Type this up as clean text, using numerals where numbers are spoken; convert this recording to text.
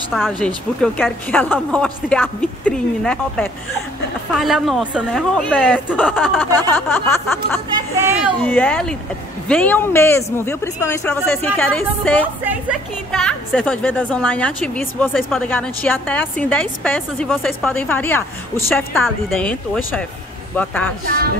Tá, gente, porque eu quero que ela mostre a vitrine, né, Roberto? Falha nossa, né, Roberto? E ela, venham mesmo, viu? Principalmente para vocês que querem ser vocês aqui, tá? Setor de vendas online ativíssimo, vocês podem garantir até assim 10 peças e vocês podem variar. O chefe tá ali dentro. Oi, chefe. Boa tarde.